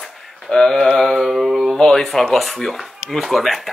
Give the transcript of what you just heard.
Valahol itt van a gazfújó. Múltkor vettem.